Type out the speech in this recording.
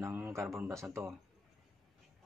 Ng carbon brush na to.